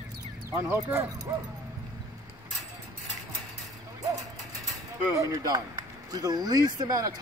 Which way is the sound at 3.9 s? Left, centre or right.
Right.